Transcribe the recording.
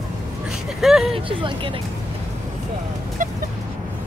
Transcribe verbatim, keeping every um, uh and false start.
She's not kidding.